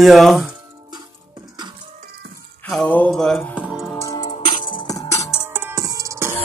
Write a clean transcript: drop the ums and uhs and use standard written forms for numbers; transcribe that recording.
Yo. However.